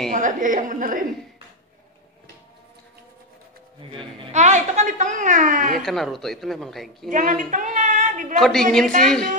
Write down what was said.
Malah dia yang benerin. Ah, itu kan di tengah. Iya kan Naruto itu memang kayak gini. Jangan di tengah, di belakang. Kok dingin sih?